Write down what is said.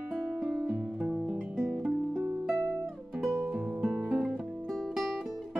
(no speech)